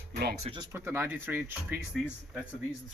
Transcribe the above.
long. So just put the 93-inch piece, these are the